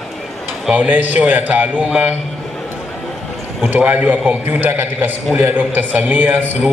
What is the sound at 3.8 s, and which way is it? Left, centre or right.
A man's voice, right.